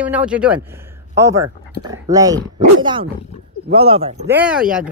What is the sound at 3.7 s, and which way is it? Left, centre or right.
Speech, right.